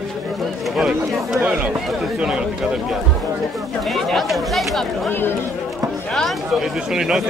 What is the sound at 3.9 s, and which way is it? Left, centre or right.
Speech, centre.